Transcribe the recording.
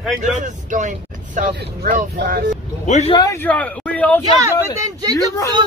This is going south real fast. We try to drive. We all Yeah, but then Jacob's so